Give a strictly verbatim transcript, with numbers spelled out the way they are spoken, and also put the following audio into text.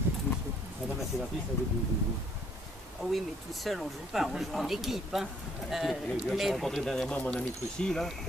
Madame la sénatrice avait deux joué. Oh oui, mais tout seul, on ne joue pas, on joue en équipe. Hein. Euh, J'ai mais... rencontré dernièrement mon ami Trucy, là.